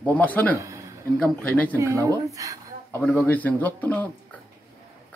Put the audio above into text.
Bo masano income khlainai chwng khnao. Aboni bagwi chwng jotono.